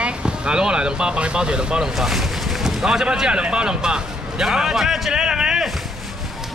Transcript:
来，我来两包，帮你包一个，两包200。然后这摆食两包200，200块。一个两个。